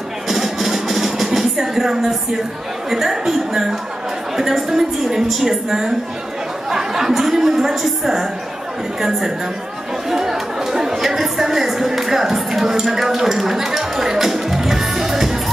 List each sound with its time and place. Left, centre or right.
0.3 s music: centre
2.9 s a woman's voice: centre
10.0 s chatter: centre